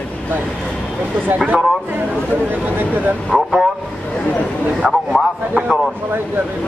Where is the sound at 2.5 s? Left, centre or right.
Right.